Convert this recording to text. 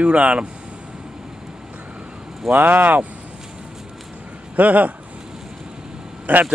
On them. Wow. That's